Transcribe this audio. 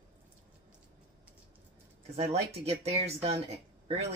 Because I like to get theirs done early.